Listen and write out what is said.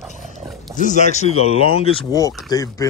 This is actually the longest walk they've been.